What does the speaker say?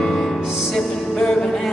Sipping bourbon.